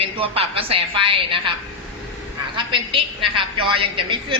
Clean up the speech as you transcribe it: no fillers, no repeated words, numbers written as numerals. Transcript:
เป็นตัวปรับกระแสไฟนะครับ ถ้าเป็นติ๊กนะครับ จอยังจะไม่ขึ้น